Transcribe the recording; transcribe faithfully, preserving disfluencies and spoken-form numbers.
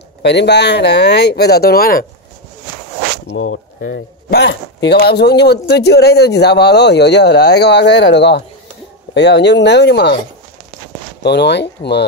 Phải đến ba. Đấy, bây giờ tôi nói nè, một, hai, ba thì các bạn ấm xuống, nhưng mà tôi chưa đấy, tôi chỉ giả vờ thôi, hiểu chưa? Đấy, các bác thấy là được rồi. Bây giờ nhưng nếu như mà tôi nói mà.